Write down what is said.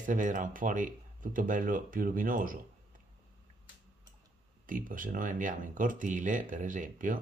Vedrà fuori tutto bello più luminoso. Tipo se noi andiamo in cortile, per esempio.